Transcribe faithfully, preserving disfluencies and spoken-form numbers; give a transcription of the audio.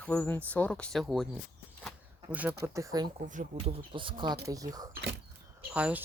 Хвилин сорок сьогодні. Вже потихеньку вже буду випускати їх. Хай.